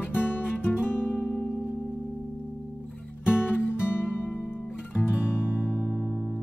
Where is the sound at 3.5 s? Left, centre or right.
Centre.